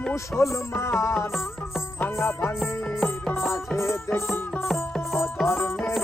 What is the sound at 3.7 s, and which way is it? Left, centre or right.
Music, left.